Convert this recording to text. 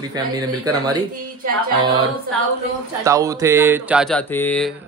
Family ने मिलकर हमारी, और ताऊ थे, चाचा थे।